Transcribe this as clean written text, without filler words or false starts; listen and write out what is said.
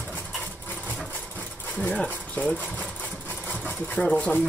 Yeah, so it treadles. I'm